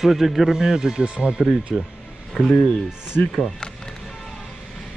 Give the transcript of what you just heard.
Кстати, герметики, смотрите. Клей, Сика.